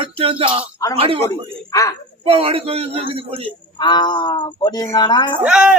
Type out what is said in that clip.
மட்டும்தான் அனும கொடி. இப்போ கொடி. கொடிங்கானா.